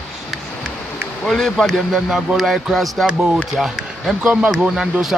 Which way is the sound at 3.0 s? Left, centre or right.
Centre.